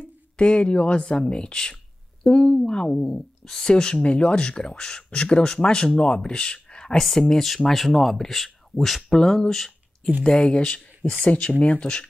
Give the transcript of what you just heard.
Criteriosamente, um a um, seus melhores grãos, os grãos mais nobres, as sementes mais nobres, os planos, ideias e sentimentos.